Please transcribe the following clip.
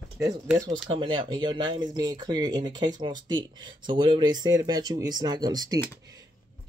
That's what's coming out. And your name is being cleared and the case won't stick. So whatever they said about you, it's not going to stick.